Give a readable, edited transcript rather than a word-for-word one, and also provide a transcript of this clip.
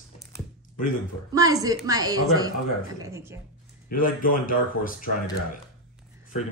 What are you looking for? My AZ. I'll grab it. Okay, thank you. You're like going dark horse trying to grab it. Freaking.